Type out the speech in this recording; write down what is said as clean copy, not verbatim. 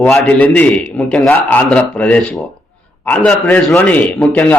వాటిల్లింది ముఖ్యంగా ఆంధ్రప్రదేశ్లోని ముఖ్యంగా.